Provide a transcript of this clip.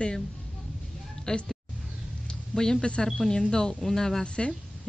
Voy a empezar poniendo una base.